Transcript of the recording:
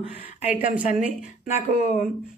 Items అన్నీ నాకు.